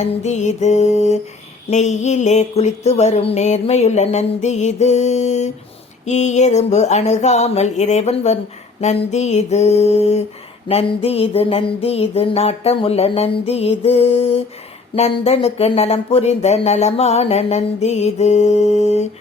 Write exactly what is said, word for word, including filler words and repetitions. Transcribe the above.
நந்தி இது. நெய்யிலே குளித்து வரும் நேர்மையுள்ள நந்தி இது. ஈ எறும்பு அணுகாமல் இறைவன் வரும் நந்தி இது. நந்தி இது, நந்தி இது, நாட்டமுள்ள நந்தி இது. நந்தனுக்கு நலம் புரிந்த நலமான நந்தி இது.